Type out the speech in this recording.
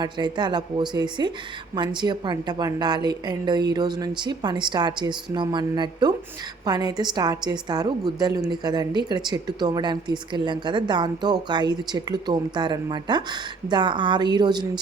Water అయితే అలా పోసేసి మంచిగా పంట పండాలి అండ్ ఈ రోజు నుంచి పని స్టార్ట్ చేస్తున్నాం అన్నట్టు పని అయితే స్టార్ట్ చేస్తారు. గుద్దలు ఉంది కదండి, ఇక్కడ చెట్టు తోమడానికి తీసుకెళ్ళాం కదా, దాంతో ఒక 5 చెట్లు తోముతారనమాట. ఈ రోజు నుంచి.